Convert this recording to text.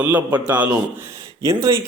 சொல்லப்பட்டாலும் இன்றைக்கு.